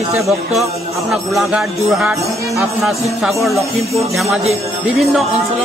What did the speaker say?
ভক্ত আপোনাৰ গোলাঘাট, যোৰহাট, আপোনাৰ শিৱসাগৰ, লখিমপুৰ, ধেমাজি বিভিন্ন অঞ্চলৰ।